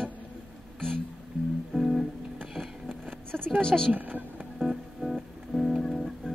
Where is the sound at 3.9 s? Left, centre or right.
Right.